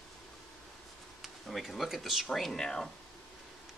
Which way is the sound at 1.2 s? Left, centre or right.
Centre.